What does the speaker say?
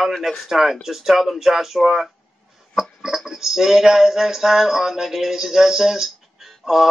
Next time. Just tell them, Joshua. See you guys next time on the Gaming Suggestions.